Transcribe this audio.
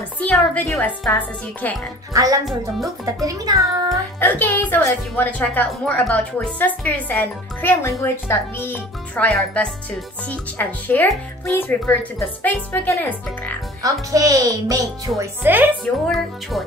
See our video as fast as you can. 알람 설정도 부탁드립니다. Okay, so if you want to check out more about Choice Sisters and Korean language that we try our best to teach and share, please refer to the Facebook and Instagram. Okay, make choices your choice.